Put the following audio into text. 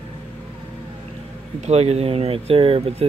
You plug it in right there, but